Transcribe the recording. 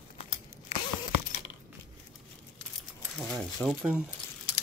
All right, it's open.